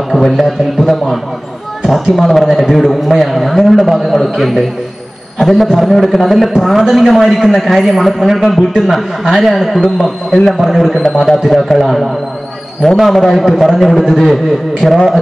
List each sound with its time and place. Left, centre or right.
0.1 s a man's voice: centre
10.0 s a man's voice: centre